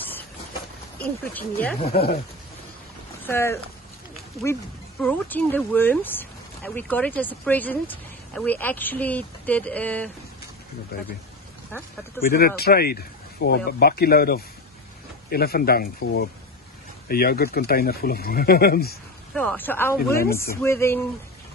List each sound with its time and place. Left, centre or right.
0.9 s speech: centre
1.9 s speech: left
3.3 s speech: centre
5.0 s speech: centre
10.9 s speech: left
12.2 s speech: left
19.3 s speech: centre